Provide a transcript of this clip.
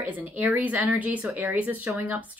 Is an Aries energy, so Aries is showing up